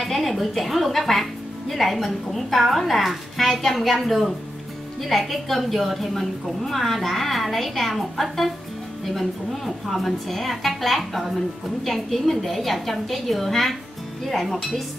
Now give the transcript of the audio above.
Trái này bự chảng luôn các bạn. Với lại mình cũng có là 200g đường. Với lại cái cơm dừa thì mình cũng đã lấy ra một ít á. Thì mình cũng một hồi mình sẽ cắt lát rồi mình cũng trang trí mình để vào trong trái dừa ha. Với lại một tí.